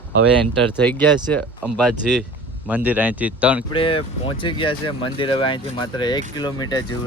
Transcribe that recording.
હવે એન્ટર થઈ ગયા છે અંબાજી મંદિર. અહીંથી 3 આપણે પહોંચી ગયા છે મંદિર. હવે અહીંથી માત્ર 1 કિલોમીટર જેવું.